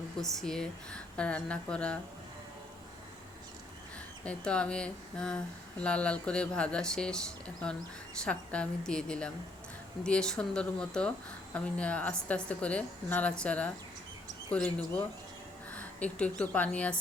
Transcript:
গুছিয়ে রান্না করা। এই তো আমি লাল লাল করে ভাজা শেষ, এখন শাকটা আমি দিয়ে দিলাম। দিয়ে সুন্দর মতো আমি আস্তে আস্তে করে নাড়াচাড়া করে নেব। একটু একটু পানি আছে।